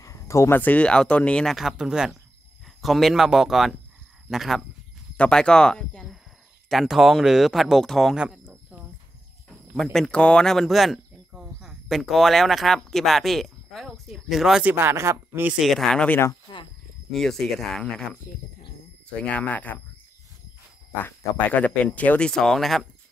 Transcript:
โทรมาซื้อเอาต้นนี้นะครับ เพื่อนๆ คอมเมนต์มาบอกก่อนนะครับ ต่อไปก็ จันทองหรือพัดโบกทองครับ มันเป็นกอนะเพื่อน เป็นกอค่ะ ๆเป็นกอแล้วนะครับ กี่บาทพี่ 160 110 บาทนะครับ มี4กระถางนะพี่เนาะ ค่ะ มีอยู่4กระถางนะครับ สี่กระถาง สวยงามมากครับ ไปต่อไปก็จะเป็นเชลฟ์ที่2นะครับ